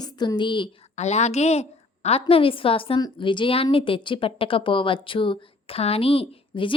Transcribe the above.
ఇస్తుంది. అలాగే ఆత్మవిశ్వాసం విజయాన్ని తెచ్చిపెట్టకపోవచ్చు, కానీ విజయం.